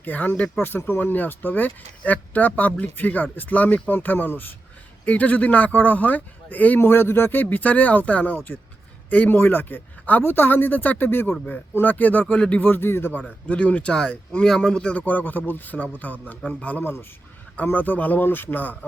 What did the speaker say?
100% প্রমাণ নিয়ে আসতে হবে। একটা পাবলিক ফিগার, ইসলামিক পন্থায় মানুষ, এইটা যদি না করা হয়, এই মহিলা দুটাকে বিচারের আওতায় আনা উচিত। এই মহিলাকে আবু তাহা আদনান চারটে বিয়ে করবে, ওনাকে দরকার হলে ডিভোর্স দিয়ে দিতে পারে যদি উনি চায়। উনি আমার মতো এত কড়া কথা বলতেছেন আবু তাহা আদনান, কারণ ভালো মানুষ, আমরা তো ভালো মানুষ না।